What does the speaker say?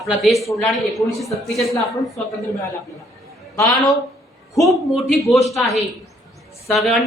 आपला देश सोडला आणि 1947ला आपण स्वातंत्र्य मिळालं आपल्याला. बाळांनो, खूप मोठी गोष्ट आहे. सर्वांनी.